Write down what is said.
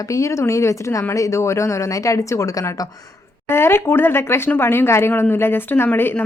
അപ്പോൾ ഈ ഒരു തുണിയിൽ വെച്ചിട്ട് നമ്മൾ ഇത് ഓരോന്നോരോന്നായിട്ട് അടിച്ച് കൊടുക്കണം കേട്ടോ. വേറെ കൂടുതൽ ഡെക്കറേഷനും പണിയും കാര്യങ്ങളൊന്നുമില്ല. ജസ്റ്റ് നമ്മൾ